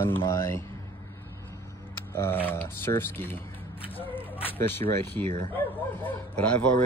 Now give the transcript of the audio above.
My Surfski, especially right here, but I've already